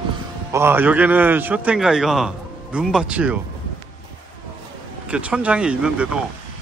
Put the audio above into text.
와, 여기는 쇼텐가이가 눈밭이에요. 이렇게 천장이 있는데도.